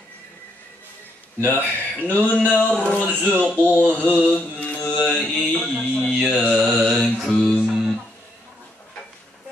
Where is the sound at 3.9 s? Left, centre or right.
Left.